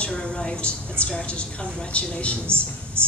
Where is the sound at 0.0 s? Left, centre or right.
Centre.